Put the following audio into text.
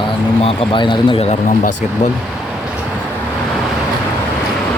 Yung mga kabayan natin naglalaro ng basketball.